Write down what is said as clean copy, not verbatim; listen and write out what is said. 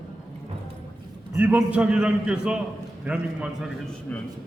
이범창 회장님께서 대한민국 만세를 해주시면.